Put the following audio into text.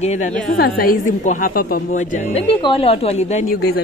Together. Na sasa saizi mko hapa pamoja. Maybe kwa wale watu walidhani you guys.